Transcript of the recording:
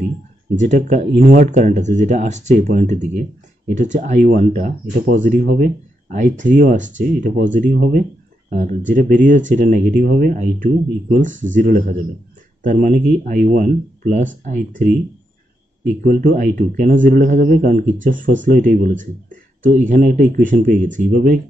যেটা inward current আছে, যেটা আসছে এই পয়েন্টের দিকে, এটা হচ্ছে আই ওয়ানটা, এটা পজিটিভ হবে। আই থ্রিও আসছে, এটা পজিটিভ হবে। আর যেটা বেরিয়ে যাচ্ছে এটা নেগেটিভ হবে। I two equals zero লেখা যাবে। তার মানে কি, I one plus I three equal to I two. কেন জিরো লেখা যাবে? কারণ Kirchhoff's first law এটাই বলেছে। তো এখানে একটা ইকুয়েশন পেয়ে গেছি। এইভাবে।